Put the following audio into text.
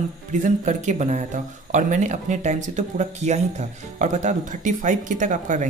Comparison करके बनाया था और मैंने अपने टाइम से तो पूरा किया ही था। और बता दूं 35K तक आपका।